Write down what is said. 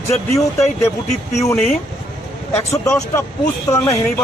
ZDO tei deputy PO ni 110 ta post twlangna hinwi.